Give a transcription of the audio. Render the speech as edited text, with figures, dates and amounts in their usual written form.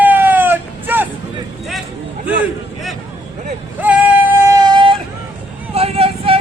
Chest. Red.